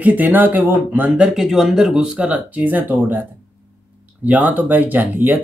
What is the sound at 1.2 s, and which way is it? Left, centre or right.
Speech, centre.